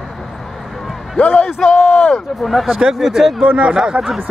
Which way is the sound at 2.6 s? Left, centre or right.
Centre.